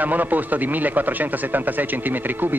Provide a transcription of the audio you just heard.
Monoposto di 1476 cm3.